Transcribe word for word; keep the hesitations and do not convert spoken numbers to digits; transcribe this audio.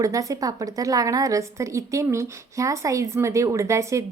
उडदाचे पापड तर लागणारच. तर इथे मी ह्या साईजमध्ये उडदाचे.